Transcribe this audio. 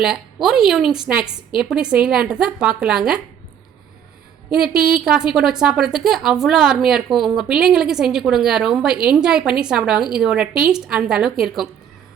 ஒரு evening snacks எப்படி செய்யலான்றதை பார்க்கலாங்க. இது டீ காஃபி கூட வச்சு சாப்பிட்றதுக்கு அவ்வளோ அருமையாக இருக்கும். உங்கள் பிள்ளைங்களுக்கு செஞ்சு கொடுங்க, ரொம்ப என்ஜாய் பண்ணி சாப்பிடுவாங்க. இதோட டேஸ்ட் அந்த அளவுக்கு இருக்கும்.